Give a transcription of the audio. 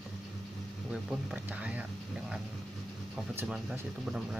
Gue pun percaya dengan COVID-19 itu benar-benar.